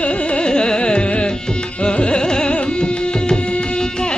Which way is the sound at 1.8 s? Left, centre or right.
Left.